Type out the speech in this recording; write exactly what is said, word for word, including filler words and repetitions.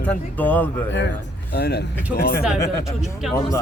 Zaten doğal böyle yani. Aynen. Çok isterdi çocukken. Vallahi.